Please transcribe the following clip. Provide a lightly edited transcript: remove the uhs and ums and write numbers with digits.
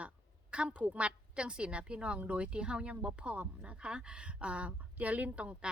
คำผูกมัดจั่งซี้นะพี่น้อง โดยที่เฮายังบ่พร้อมนะคะ ยายลินต้องก